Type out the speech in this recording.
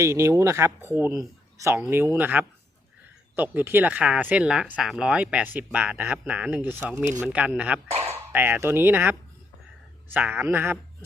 4 นิ้วนะครับ คูณ 2 นิ้วนะครับ ตกอยู่ที่ราคาเส้นละ 380 บาทนะครับ หนา 1.2 มิลเหมือนกันนะครับ แต่ตัวนี้นะครับ 3 นะครับ